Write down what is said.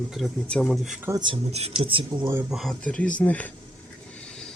Конкретно ця модифікація. Модифікацій буває багато різних.